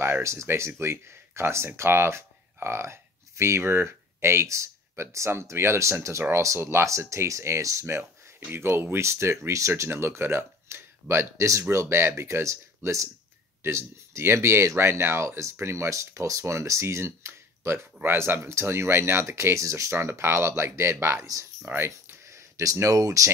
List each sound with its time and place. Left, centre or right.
0.0 s speech: right
21.6 s speech: right